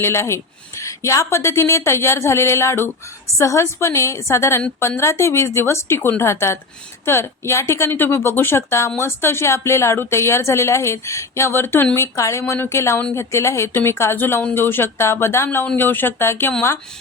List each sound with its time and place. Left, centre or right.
0.0 s a woman's voice: left
11.9 s a woman's voice: left